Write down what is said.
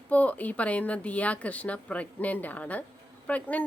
ഇപ്പോൾ ഈ പറയുന്ന ദിയ കൃഷ്ണ പ്രഗ്നന്റ് ആണ്. പ്രഗ്നന്റ്.